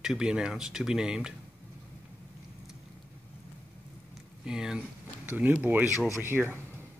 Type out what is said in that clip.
To be announced, to be named. And the new boys are over here.